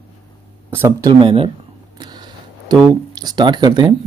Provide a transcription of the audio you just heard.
subtle manner. तो start करते हैं।